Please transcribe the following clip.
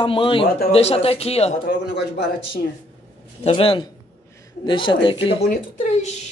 Tamanho. Deixa até aqui, ó. Bota logo o negócio de baratinha. Tá vendo? Deixa até aqui. Fica bonito 3.